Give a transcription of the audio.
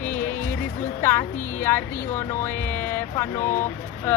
I risultati arrivano e fanno